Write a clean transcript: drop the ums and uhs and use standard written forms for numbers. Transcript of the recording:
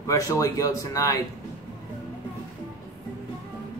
Where shall we go tonight?